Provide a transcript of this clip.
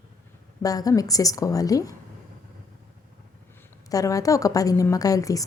బాగా మిక్స్ చేసుకోవాలి. తర్వాత ఒక 10 నిమ్మకాయలు.